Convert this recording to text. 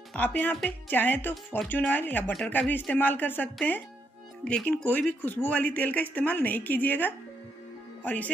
आप यहाँ पे चाहें तो फॉर्चून ऑयल या बटर का भी इस्तेमाल कर सकते हैं, लेकिन कोई भी खुशबू वाली तेल का इस्तेमाल नहीं कीजिएगा। और इसे